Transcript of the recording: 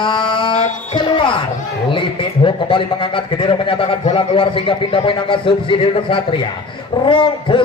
Keluar. Limit Hook kembali mengangkat Gedero menyatakan bola keluar sehingga pindah poin angka subsidi untuk Satria.